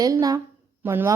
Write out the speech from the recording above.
ना? मनवा.